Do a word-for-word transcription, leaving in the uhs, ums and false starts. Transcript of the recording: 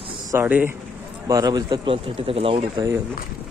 साढ़े बारह बजे तक, ट्वेल्व थर्टी तक अलाउड होता है ये अभी।